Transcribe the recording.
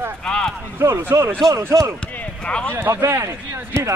Solo, solo, solo, solo. Va bene. Gira.